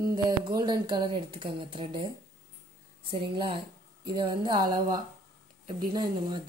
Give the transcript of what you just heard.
இந்த golden colour எடுத்துக்கோங்க thread, சரிங்களா? இதை வந்து அளவாக எப்படின்னா இந்த மாதிரி.